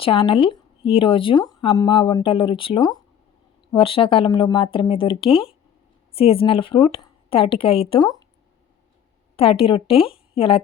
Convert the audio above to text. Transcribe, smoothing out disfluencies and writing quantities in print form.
Channel. ఈరోజు అమ్మ వంటల రుచిలో వర్షాకాలంలో మాత్రమే దొరికే సీజనల్ ఫ్రూట్ తాటికాయతో తాటి రొట్టె ఎలా